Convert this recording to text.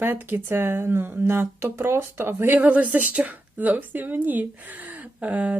Петки це, ну, надто просто, а виявилося, що зовсім ні.